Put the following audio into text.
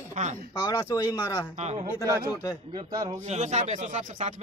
हाँ। पावड़ा से वही मारा है। हाँ। इतना चोट है। गिरफ्तार हो गया। सीओ साहब, एसओ साहब सब साथ।